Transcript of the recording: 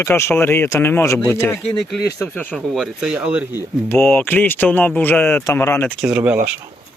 Кажу, що алергія, то не може бути. Ніякий не кліщ, це все, що говорить, це є алергія. Бо кліщ, то воно б вже там рани такі зробило, що.